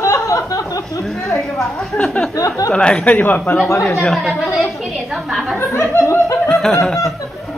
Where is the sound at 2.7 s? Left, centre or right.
Centre.